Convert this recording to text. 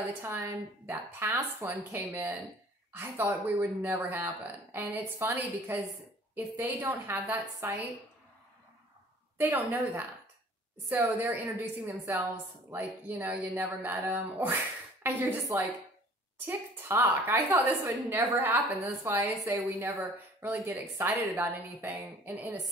The time that past one came in, I thought we would never happen. And it's funny because if they don't have that site, they don't know that. So they're introducing themselves like, you know, you never met them, or and you're just like, TikTok. I thought this would never happen. That's why I say we never really get excited about anything. And in a